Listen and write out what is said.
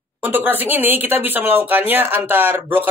Untuk crossing ini kita bisa melakukannya antar broker.